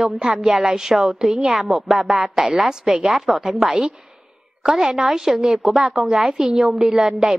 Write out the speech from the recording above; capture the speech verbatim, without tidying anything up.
Nhung tham gia live show Thúy Nga một ba ba tại Las Vegas vào tháng bảy. Có thể nói sự nghiệp của ba con gái Phi Nhung đi lên đầy.